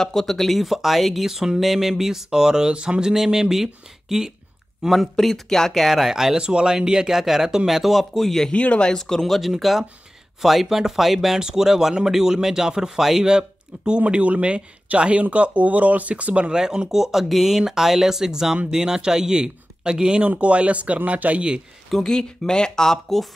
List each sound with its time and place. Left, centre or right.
0.0 s speech: centre
3.1 s speech: centre
5.1 s speech: centre
6.3 s speech: centre
8.5 s speech: left
8.9 s speech: centre; by 16.5 s right
16.5 s speech: centre
21.9 s speech: centre